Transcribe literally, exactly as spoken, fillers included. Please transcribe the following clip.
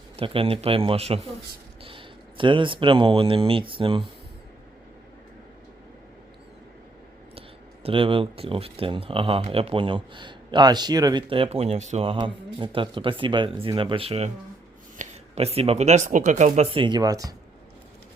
Так я не пойму, а що. Цілеспрямованим, міцним. Travel of ten. Ага, я понял. А, щиро від... Я понял, все, ага. Это, спасибо, Зина, большое. Спасибо. Куда же сколько колбасы девать?